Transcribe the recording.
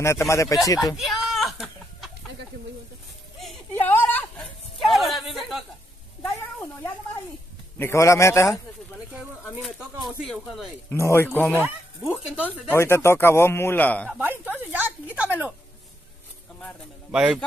Ponete más de pechito. ¿Y ahora? ¿Qué hago? Ahora a mí me toca. Dale uno, ya nomás ahí. ¿Y cómo la metes? Se supone que a mí me toca o sigue buscando ahí. No, ¿y cómo? Busca entonces. Hoy te toca a vos, mula. Vaya, entonces ya, quítamelo. Amárremelo. Vaya.